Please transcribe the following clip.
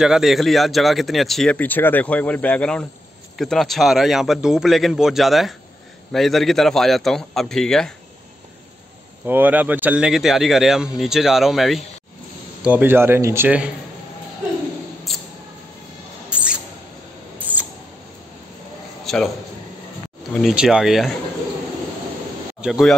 जगह देख ली यार, जगह कितनी अच्छी है। पीछे का देखो एक बार बैकग्राउंड कितना अच्छा आ रहा है। यहाँ पर धूप लेकिन बहुत ज़्यादा है, मैं इधर की तरफ आ जाता हूँ अब, ठीक है। और अब चलने की तैयारी करें हम, नीचे जा रहा हूँ मैं भी। तो अभी जा रहे हैं नीचे। चलो तो नीचे आ गए हैं जग्गू यार।